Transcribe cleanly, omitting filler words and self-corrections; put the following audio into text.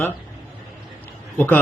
ఒక